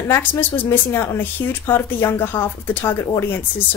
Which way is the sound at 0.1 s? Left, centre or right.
Left.